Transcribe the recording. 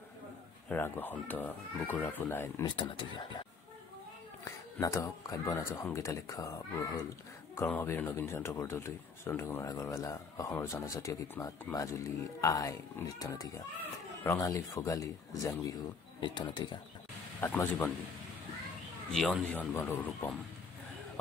ৰাগ বসন্ত, বুকুৰ আপোনাই নৃত্য নাটিকা। নাটক, কাব্য নাটক, সংগীতালেখ্যবোৰ হ'ল কৰ্মবীৰ নবীন চন্দ্ৰ বৰদলৈ, চন্দ্ৰকুমাৰ আগৰৱালা, অসমৰ জনজাতীয় গীতমাত, মাজুলী আই নৃত্য নাটিকা, ৰঙালী ভোগালী জেং বিহু নৃত্য নাটিকা। আত্মজীৱনী জীৱন জীৱন ৰূপম।